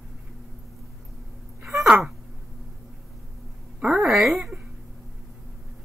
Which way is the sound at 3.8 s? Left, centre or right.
Centre.